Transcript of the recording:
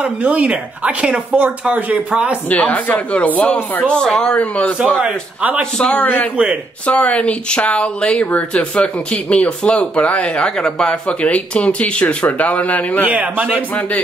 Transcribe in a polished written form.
A millionaire. I can't afford Target prices. Yeah, I gotta go to Walmart. Sorry, motherfuckers. Sorry, I like to be liquid. Sorry, I need child labor to fucking keep me afloat, but I gotta buy fucking 18 t-shirts for $1.99. Yeah, my name's